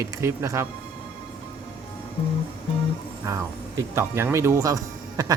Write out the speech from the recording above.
ปิดคลิปนะครับ อ้าว TikTok ยังไม่ดูครับ